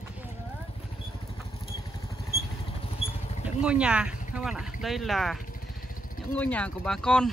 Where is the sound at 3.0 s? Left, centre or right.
Left.